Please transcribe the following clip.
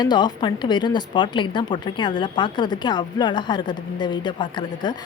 வந்து ஆஃப் பண்ணிட்டு வெறும் இந்த ஸ்பாட் லைட் தான் போட்டிருக்கேன். அதில் பார்க்குறதுக்கே அவ்வளோ அழகாக இருக்குது இந்த வீடை பார்க்குறதுக்கு.